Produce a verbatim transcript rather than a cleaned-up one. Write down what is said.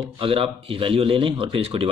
अगर आप वैल्यू ले लें और फिर इसको।